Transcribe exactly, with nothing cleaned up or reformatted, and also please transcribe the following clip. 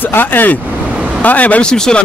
A un A un, bayebisi biso na.